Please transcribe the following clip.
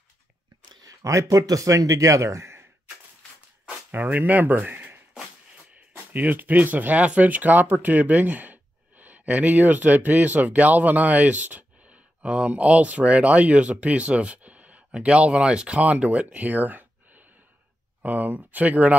I put the thing together. Now remember, he used a piece of half-inch copper tubing, and he used a piece of galvanized Allthread. I used a piece of a galvanized conduit here, figuring